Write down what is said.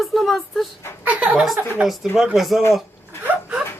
Bastır. Bastır bastır, bak mesela al.